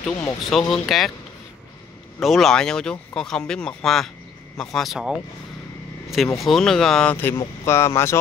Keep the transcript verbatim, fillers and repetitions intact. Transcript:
Chú một số hướng cát đủ loại nha cô chú. Con không biết mặt hoa, mặt hoa sổ thì một hướng nó thì một mã số.